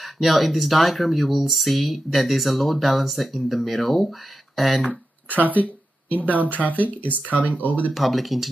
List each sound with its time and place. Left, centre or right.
0.0 s speech: centre
4.8 s speech: left
7.3 s speech: right
7.9 s speech: centre